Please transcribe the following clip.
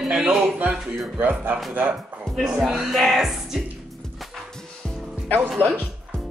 And no offense, but your breath after that. Oh, It's nasty. That was lunch?